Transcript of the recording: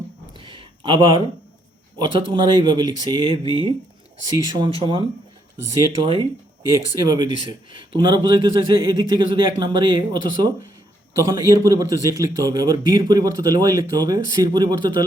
আবার অর্থাৎ ওনারা এইভাবে লিখছে, A B C সমান সমান Z Y x, এভাবে দিছে। তো ওনারা বুঝাইতে চাইছে এদিক থেকে যদি এক নম্বরে এ, অথচ তখন এর পরিবর্তে জেড লিখতে হবে, আবার বির পরিবর্তে তাহলে ওয়াই লিখতে হবে, সির পরিবর্তে তাহলে।